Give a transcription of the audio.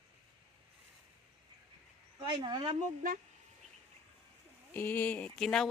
Ay, nalalamog na. Eh, kinawa.